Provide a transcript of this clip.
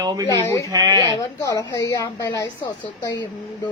ไม่มีผู้แชร์ หลายวันก่อนเราพยายามไปไลฟ์สด stream ดู